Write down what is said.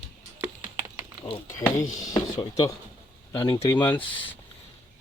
Okay, so ito, running 3 months.